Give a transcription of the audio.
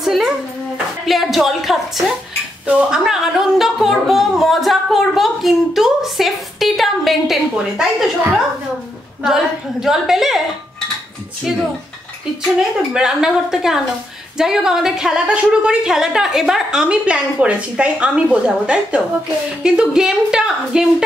ছেলে প্লেয়ার জল খাচ্ছে। তো আমরা আনন্দ করব, মজা করব, কিন্তু সেফটিটা মেনটেন করে, তাই তো সৌরভ? জল জল পেলে? কিচ্ছু নেই তো, রান্নাঘর থেকে আনো। যাই হোক, আমাদের খেলাটা শুরু করি। খেলাটা এবার আমি প্ল্যান করেছি, তাই আমি বোঝাবো, তাই তো? কিন্তু গেমটা।